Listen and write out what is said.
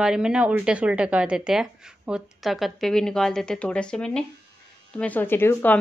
में ना उल्टे सुल्टे कर देते हैं और ताकत पे भी निकाल देते थोड़े से मैंने। तो मैं सोच रही हूँ काम।